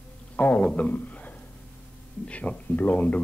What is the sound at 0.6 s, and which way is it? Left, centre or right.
A woman's voice, centre.